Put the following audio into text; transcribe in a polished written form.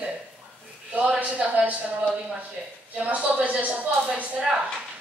Τώρα ξεκαθαρίστηκαν όλα, δήμαρχε. Και μας το 'παιζες αθώα περιστερά.